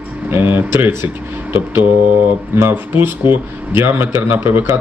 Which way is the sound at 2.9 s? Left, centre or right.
Right.